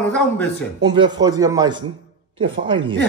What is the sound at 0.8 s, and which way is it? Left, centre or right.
Speech, centre.